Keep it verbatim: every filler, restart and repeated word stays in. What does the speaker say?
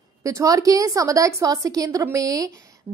पिछौर के सामुदायिक स्वास्थ्य केंद्र में।